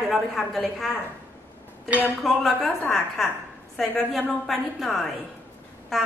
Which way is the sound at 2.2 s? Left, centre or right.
Centre.